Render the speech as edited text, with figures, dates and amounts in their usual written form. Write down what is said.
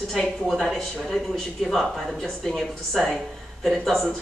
To take forward that issue. I don't think we should give up by them just being able to say that it doesn't.